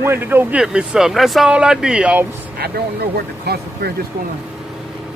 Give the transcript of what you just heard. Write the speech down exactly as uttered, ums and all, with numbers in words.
Went to go get me something. That's all I did, officer. I don't know what the consequence is gonna.